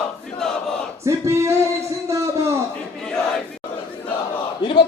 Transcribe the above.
CPI Zindabad.